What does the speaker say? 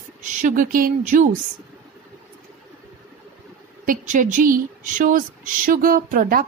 sugarcane juice. Picture G shows sugar production.